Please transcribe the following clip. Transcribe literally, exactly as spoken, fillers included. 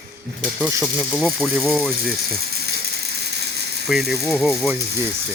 Для того, щоб не було пылевого воздействия. Пылевого воздействия.